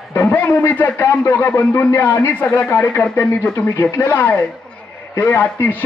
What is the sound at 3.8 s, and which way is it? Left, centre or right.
A man's voice, left.